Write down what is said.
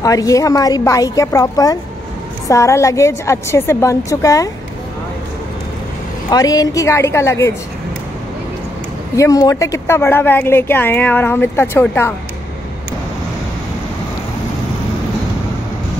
और ये हमारी बाइक है प्रॉपर, सारा लगेज अच्छे से बन चुका है। और ये इनकी गाड़ी का लगेज, ये मोटे कितना बड़ा बैग लेके आए हैं और हम इतना छोटा।